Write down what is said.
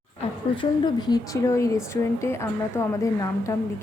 আর প্রচণ্ড ভিড় ছিল এই রেস্টুরেন্টে। আমরা তো আমাদের নাম টাম লিখে।